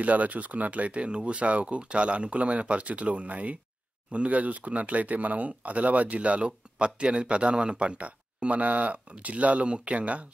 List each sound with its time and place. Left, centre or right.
0.0 s speech: right
1.0 s speech: right
5.5 s speech: right
6.4 s speech: right